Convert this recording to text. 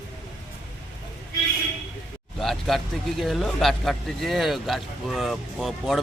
গাছ কাটতে কি গেলো, গাছ কাটতে যেয়ে গাছ পড়।